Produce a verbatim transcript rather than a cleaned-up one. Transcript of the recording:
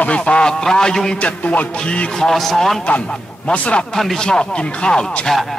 ไฟฟ้าตรายุงเจ็ดตัวขี่คอซ้อนกันเหมาะสำหรับท่านที่ชอบกินข้าวแฉะ